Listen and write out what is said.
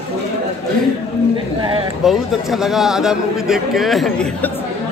बहुत अच्छा लगा आधा मूवी देख के।